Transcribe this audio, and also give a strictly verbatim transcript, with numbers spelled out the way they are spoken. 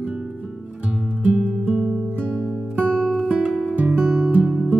(no speech)